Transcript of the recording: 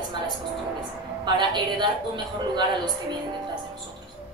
Malas costumbres, para heredar un mejor lugar a los que vienen detrás de nosotros.